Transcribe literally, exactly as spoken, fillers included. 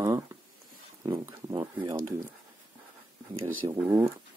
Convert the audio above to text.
un, donc moins U R deux égale zéro.